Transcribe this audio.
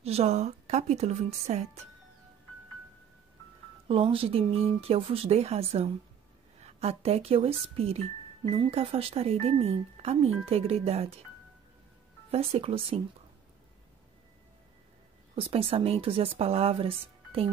Jó, capítulo 27. Longe de mim que eu vos dê razão. Até que eu expire, nunca afastarei de mim a minha integridade. Versículo 5. Os pensamentos e as palavras têm